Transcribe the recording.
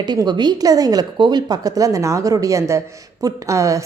உங்கள் வீட்டில் தான் எங்களுக்கு கோவில் பக்கத்தில் அந்த நாகருடைய அந்த.